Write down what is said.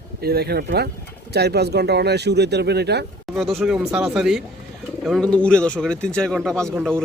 এই দেখেন আপনারা 4-5 ঘন্টা অনায়াসে উড়াইতে পারবেন এটা আপনারা দর্শক, এবং সারাসারি এবং কিন্তু উড়ে দর্শক, এটা 3-4 ঘন্টা 5 ঘন্টা উড়ে।